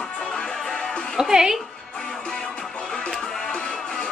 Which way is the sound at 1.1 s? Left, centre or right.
Centre.